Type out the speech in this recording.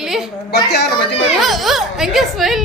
ಬರ್ತೀಯಾ ನಮ್ಮ ಅಜ್ಜಿ ಮನೆ? ಹಂಗೆ ಸ್ಮೈಲ್.